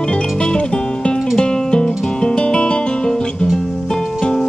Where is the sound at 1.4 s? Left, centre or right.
Left.